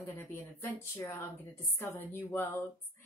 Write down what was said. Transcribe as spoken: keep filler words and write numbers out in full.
I'm gonna be an adventurer, I'm gonna discover new worlds.